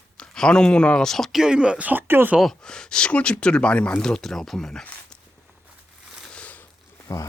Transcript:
한옥 문화가 섞여서 시골집들을 많이 만들었더라고 보면은. 아.